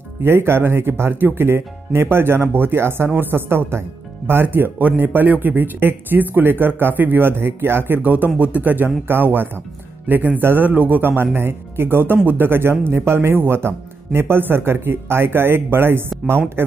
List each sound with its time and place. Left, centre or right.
0.2 s speech: right